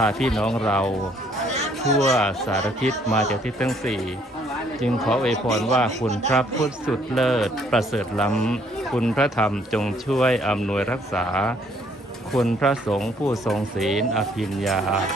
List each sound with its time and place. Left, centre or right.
0.0 s speech: centre
1.5 s chatter: centre
2.0 s speech: centre